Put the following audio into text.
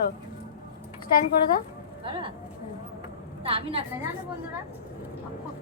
Stand করে দাও। তা আমি না জানো বন্ধুরা, খুব।